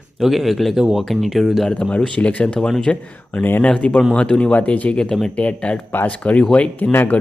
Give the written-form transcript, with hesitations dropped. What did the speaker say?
Okay, એટલે કે walk in interview દ્વારા તમારું સિલેક્શન થવાનું છે. અને એનાથી પણ મહત્ત્વની વાત એ છે કે તમે TET TAT pass કર્યું હોય કે ના કર્યું.